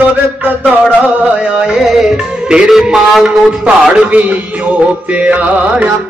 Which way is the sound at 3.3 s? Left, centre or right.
Right.